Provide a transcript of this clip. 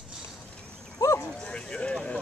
Woo!